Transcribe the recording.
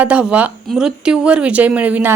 दहावा, मृत्यूवर विजय मिळविणारा.